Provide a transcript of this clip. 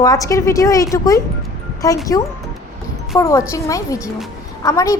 আজকের ভিডিও এইটুকুই। Thank you for watching my video. আমার এই।